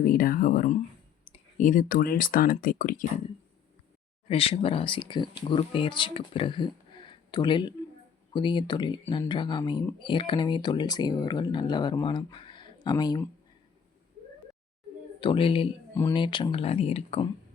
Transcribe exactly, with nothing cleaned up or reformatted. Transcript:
வீடாக வரும். இது தொழில் ஸ்தானத்தை குறிக்கிறது. ரிஷப ராசிக்கு குரு பெயர்ச்சிக்கு பிறகு தொழில், புதிய தொழில் நன்றாக அமையும். ஏற்கனவே தொழில் செய்பவர்கள் நல்ல வருமானம் அமையும். தொழிலில் முன்னேற்றங்கள் அதிகரிக்கும்.